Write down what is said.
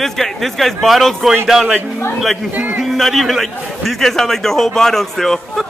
This guy's bottle's going down like not even like these guys have like their whole bottle still.